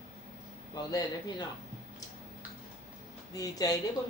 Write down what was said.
บอกเลยนะพี่น้อง ดีใจได้บ่